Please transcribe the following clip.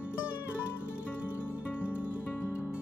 (no speech)